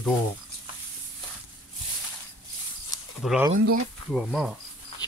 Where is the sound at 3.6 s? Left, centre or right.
Right.